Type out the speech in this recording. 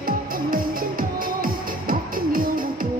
Bác không lên chiến công, bác thương yêu đang.